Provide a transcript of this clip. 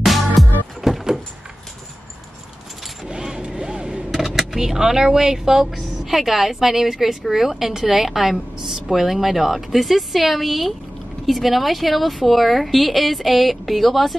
We on our way, folks. Hey guys, my name is Grace Garrou, and today I'm spoiling my dog. This is Sammy. He's been on my channel before. He is a Beagle Boston.